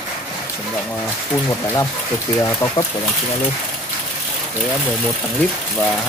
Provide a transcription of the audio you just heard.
Chuyển động full 105 cực kỳ cao cấp của dòng Shimano với 11 thằng líp và.